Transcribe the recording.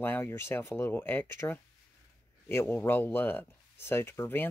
Allow yourself a little extra, it will roll up. So to prevent